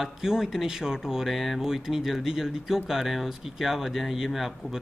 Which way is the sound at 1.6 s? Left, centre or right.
Centre.